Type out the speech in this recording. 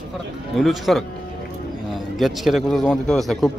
03 40. Gach kerak bo'lsa, zvon etaverasizlar. Ko'p.